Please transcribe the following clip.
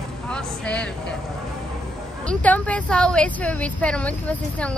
Fala sério, cara. Então, pessoal, esse foi o vídeo. Espero muito que vocês tenham